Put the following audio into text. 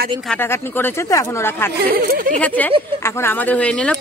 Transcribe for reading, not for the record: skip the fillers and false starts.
দিন খাটাখাটনি করেছে তো এখন ওরা খাচ্ছে, ঠিক আছে। এখন আমাদের হয়ে নিল।